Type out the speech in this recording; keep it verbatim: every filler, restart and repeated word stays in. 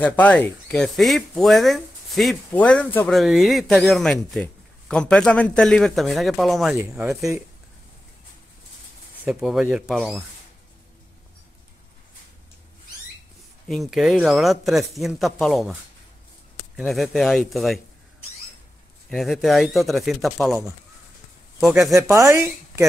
Sepáis que sí pueden, sí pueden sobrevivir exteriormente. Completamente en libertad. Mira qué paloma allí. A ver si se puede ver el paloma. Increíble, habrá trescientas palomas en ese tejadito de ahí. En ese tejadito trescientas palomas. Porque sepáis que